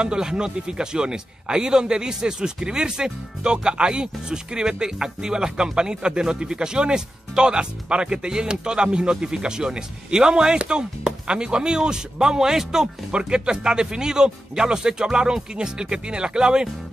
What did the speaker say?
Las notificaciones. Ahí donde dice suscribirse, toca ahí, suscríbete, activa las campanitas de notificaciones, todas, para que te lleguen todas mis notificaciones. Y vamos a esto, amigos míos, vamos a esto, porque esto está definido, ya los hechos hablaron, quién es el que tiene la clave.